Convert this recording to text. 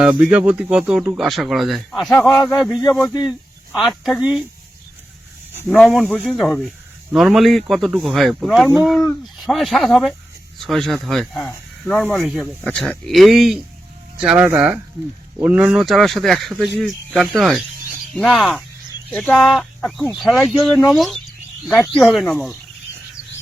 বিঘা প্রতি কতটুকু আশা করা যায়? আশা করা যায় বিঘা প্রতি 8 থেকে 9 মণ পর্যন্ত হবে। নর্মালি কতটুকু হয়? নর্মাল 6-7 হবে। 6-7 হয়। হ্যাঁ, নর্মাল হিসেবে। আচ্ছা, এই চারাটা অন্যান্য চারার সাথে একসাথে কি কাটতে হয়? না, এটা একটু ফেলাইতে হবে নমল, গাছতে হবে নমল।